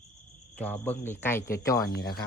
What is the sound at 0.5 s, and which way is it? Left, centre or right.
Speech, centre.